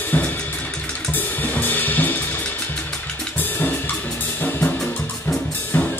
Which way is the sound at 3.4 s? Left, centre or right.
Left.